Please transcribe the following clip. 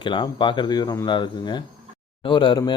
வைக்கலாம். பார்க்குறதுக்கு ரொம்ப நல்லா இருக்குங்க. ஒரு அருமையான.